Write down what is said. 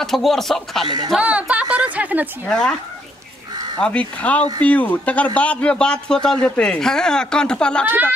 हाथ गोर सब खा लेबै। हां पापड़ो छाकने छी। अभी खाओ पीऊ तकर बाद में बात सोचल जेतै। हां कंठ पर लाठी।